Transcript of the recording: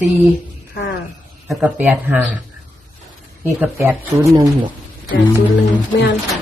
4 ค่ะ แล้วก็ 85 นี่ก็ 801 เนาะ 801 แม่นค่ะ